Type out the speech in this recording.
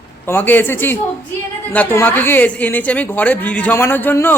তোমাকে এসেছি সবজি এনে দেবে না, তোমাকে কি এনেছি আমি ঘরে ভিড় জমানোর জন্য?